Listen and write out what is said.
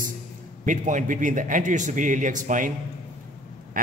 Midpoint between the anterior superior iliac spine.